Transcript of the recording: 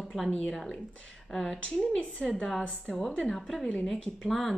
Planirali. Čini mi se da ste ovde napravili neki plan.